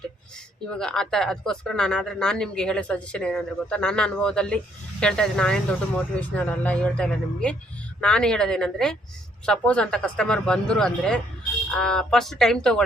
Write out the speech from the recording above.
ಇವಾಗ ಆ ಥರ. ಅದಕ್ಕೋಸ್ಕರ ನಾನು ನಿಮಗೆ ಹೇಳೋ ಸಜೆಷನ್ ಏನಂದರೆ ಗೊತ್ತಾ, ನನ್ನ ಅನುಭವದಲ್ಲಿ ಹೇಳ್ತಾ ಇದ್ದೀನಿ. ನಾನೇನು ದೊಡ್ಡ ಮೋಟಿವೇಶ್ನಲ್ ಅಲ್ಲ, ಹೇಳ್ತಾ ಇಲ್ಲ ನಿಮಗೆ. ನಾನು ಹೇಳೋದೇನೆಂದರೆ, ಸಪೋಸ್ ಅಂತ ಕಸ್ಟಮರ್ ಬಂದರು ಅಂದರೆ ಫಸ್ಟ್ ಟೈಮ್ ತೊಗೊಳ್ಳಿ.